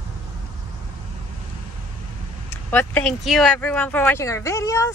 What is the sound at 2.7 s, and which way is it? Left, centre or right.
Speech, centre.